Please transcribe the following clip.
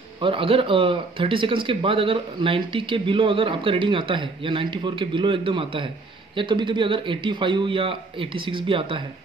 और अगर 30 सेकंड्स के बाद अगर 90 के बिलो अगर आपका रीडिंग आता है या 94 के बिलो एकदम आता है, या कभी कभी अगर 85 या 86 भी आता है।